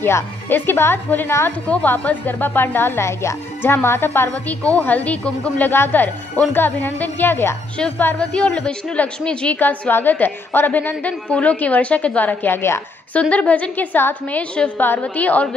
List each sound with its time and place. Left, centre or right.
0.0 s a woman's voice: left
1.7 s a woman's voice: left
4.3 s a woman's voice: left
5.7 s a woman's voice: left
8.2 s a woman's voice: centre
9.6 s a woman's voice: left
13.1 s a woman's voice: centre